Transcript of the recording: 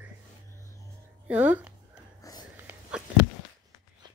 Ja.